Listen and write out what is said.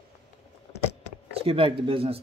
Let's get back to business.